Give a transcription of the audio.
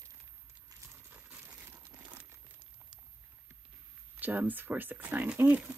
Gems 4, 6, 9, 8.